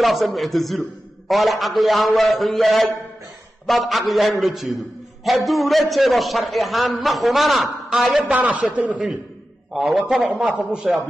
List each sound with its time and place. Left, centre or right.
0.0 s a man's voice: centre
8.3 s a man's voice: centre
9.7 s a man's voice: centre